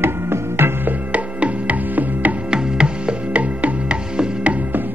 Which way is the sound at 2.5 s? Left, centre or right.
Right.